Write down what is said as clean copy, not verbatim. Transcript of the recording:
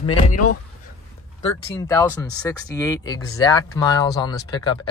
Manual, 13,068 exact miles on this pickup.